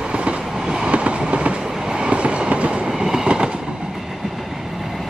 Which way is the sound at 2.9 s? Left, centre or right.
Centre.